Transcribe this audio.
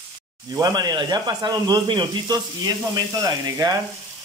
De igual manera, ya pasaron 2 minutitos y es momento de agregar